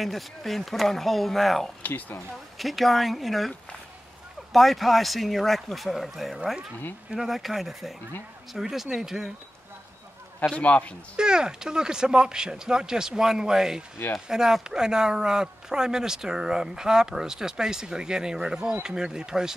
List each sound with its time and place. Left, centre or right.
0.0 s speech: centre
1.8 s a man's voice: left
2.6 s speech: centre
10.5 s a man's voice: left
11.1 s speech: centre